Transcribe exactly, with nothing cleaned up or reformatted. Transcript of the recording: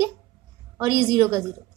है, और ये ज़ीरो का ज़ीरो।